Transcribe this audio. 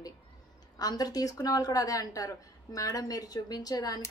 అందరు తీసుకున్న వాళ్ళు కూడా అదే అంటారు, మేడం మీరు చూపించేదానికి.